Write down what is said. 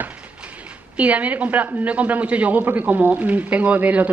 Y también he comprado, no he comprado mucho yogur porque como tengo del otro.